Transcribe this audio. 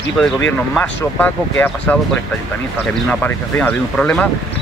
Equipo de gobierno más opaco que ha pasado por este ayuntamiento. Ha habido una paralización, ha habido un problema.